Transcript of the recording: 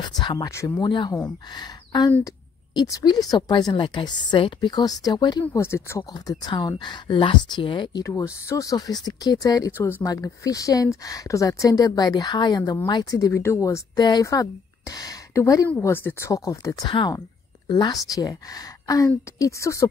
Her matrimonial home. And it's really surprising, like I said, because their wedding was the talk of the town last year. It was so sophisticated, it was magnificent, it was attended by the high and the mighty. Davido was there. In fact, the wedding was the talk of the town last year, and it's so